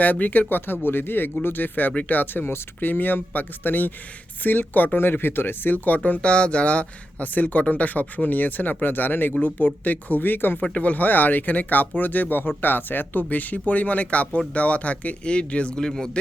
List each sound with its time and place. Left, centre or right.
0.0 s speech: left
5.7 s speech: left
10.6 s speech: left
15.8 s speech: centre